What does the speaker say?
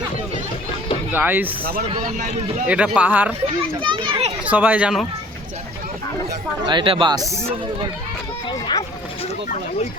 Guys, এটা পাহাড়, সবাই জানো। আর এটা বাস।